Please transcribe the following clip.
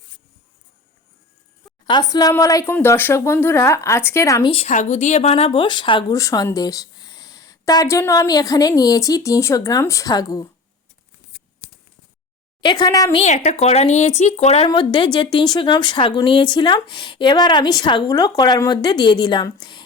আসসালামু আলাইকুম দর্শক বন্ধুরা, আজকের আমি সাগু দিয়ে বানাবো সাগুর সন্দেশ। তার জন্য আমি এখানে নিয়েছি 300 গ্রাম সাগু। এখানে আমি একটা কড়া নিয়েছি, কড়ার মধ্যে যে 300 গ্রাম সাগু নিয়েছিলাম, এবার আমি সাগুলো কড়ার মধ্যে দিয়ে দিলাম।